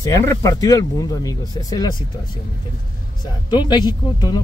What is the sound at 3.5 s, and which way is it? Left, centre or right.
Speech, centre.